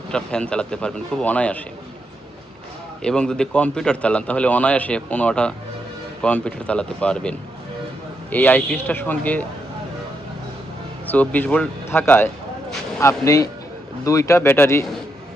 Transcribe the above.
Fan চালাতে পারবেন খুব অনায়াসে। এবং যদি কম্পিউটার চালান তাহলে অনায়াসে 15টা কম্পিউটার চালাতে পারবেন। এই আইপিএসটার সঙ্গে 24 ভোল্ট থাকায় আপনি দুইটা ব্যাটারি।